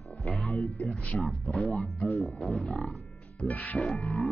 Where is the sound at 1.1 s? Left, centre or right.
Left.